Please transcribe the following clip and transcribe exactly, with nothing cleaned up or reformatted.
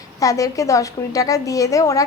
তাদেরকে দশ কুড়ি টাকা দিয়ে দে, ওরা।